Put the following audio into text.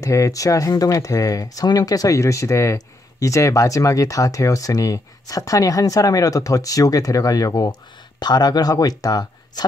대해 취할 행동에 대해 성령께서 이르시되 이제 마지막이 다 되었으니 사탄이 한 사람이라도 더 지옥에 데려가려고 발악을 하고 있다.